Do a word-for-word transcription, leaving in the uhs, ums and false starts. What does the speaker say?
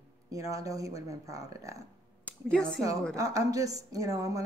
You know, I know he would have been proud of that. You know, so Yes, he would. I, I'm just, you know, I'm gonna.